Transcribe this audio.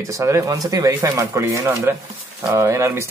ಅಂದ್ರೆ ಒಂದ್ಸತಿ ವೆರಿಫೈ ಮಾಡ್ಕೊಳ್ಳಿ, ಏನು ಅಂದ್ರೆ ಏನಾದ್ರು ಮಿಸ್ಟೇಕ್.